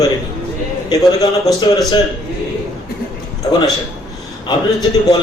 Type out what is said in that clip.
পারিনি। এ কথা কি আপনারা বুঝতে পেরেছেন? এখন আসেন, আপনি যদি বলেন।